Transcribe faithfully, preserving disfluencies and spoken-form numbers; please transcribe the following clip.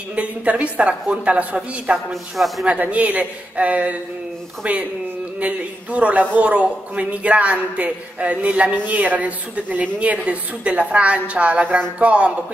Nell'intervista racconta la sua vita, come diceva prima Daniele, eh, come nel, il duro lavoro come migrante eh, nella miniera, nel sud, nelle miniere del sud della Francia, la Grand Combe.